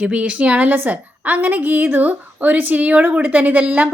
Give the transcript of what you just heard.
ഭീഷണിയാണല്ലോ sir. അങ്ങനെ ഗീതു ഒരു ചിരിയോട് കൂടി തന്നെ ഇതെല്ലാം.